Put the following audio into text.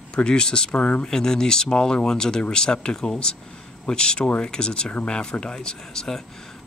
produce the sperm, and then these smaller ones are the receptacles, which store it because it's a hermaphrodite. So it has a